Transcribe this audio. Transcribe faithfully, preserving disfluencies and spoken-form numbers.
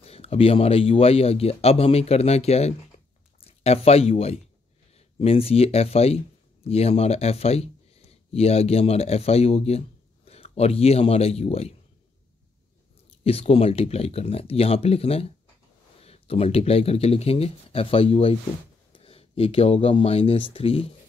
अभी हमारा यू आई आ गया। अब हमें करना क्या है, F I U I means ये एफ आई, ये हमारा एफ आई, ये आ गया हमारा एफ आई हो गया, और ये हमारा यू आई, इसको मल्टीप्लाई करना है, यहाँ पे लिखना है तो मल्टीप्लाई करके लिखेंगे F I you आई को। ये क्या होगा, माइनस थ्री।